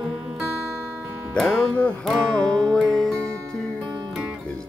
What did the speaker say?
Down the hallway to his